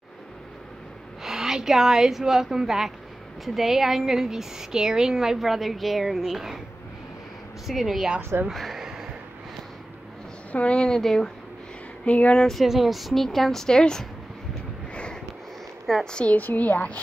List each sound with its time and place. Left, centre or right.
1.2 s a woman's voice: centre
7.6 s a woman's voice: centre
8.2 s speech: right
8.5 s a woman's voice: centre
8.8 s a sound: centre
10.5 s a woman's voice: left
11.0 s speech: centre
12.0 s speech: left
12.6 s a woman's voice: centre
16.1 s a woman's voice: centre
16.3 s a woman's voice: left